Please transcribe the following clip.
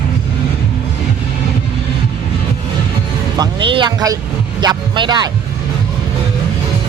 ฝั่งนี้ยังขยับไม่ได้